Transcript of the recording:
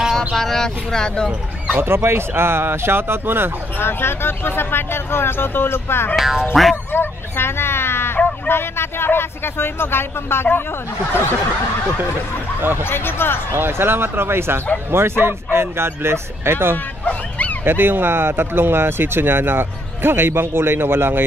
Para sigurado. O Tropa Ace, shout out muna. Shout out po sa partner ko, natutulog pa. Sana, yung bayan natin mamaya, asikasuhin mo, galing pang Baguio yun. Thank you po. Okay, salamat Tropa Ace ha. More sales and God bless. Ito yung tatlong Shih Tzu niya na kakaibang kulay na wala ngayon.